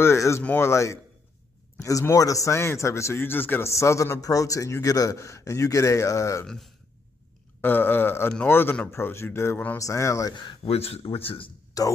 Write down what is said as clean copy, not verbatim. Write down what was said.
It's more like, it's more the same type of shit. You just get a southern approach and you get a northern approach. You dig what I'm saying? Like, which is dope.